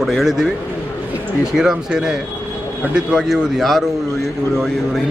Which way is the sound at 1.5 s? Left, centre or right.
Centre.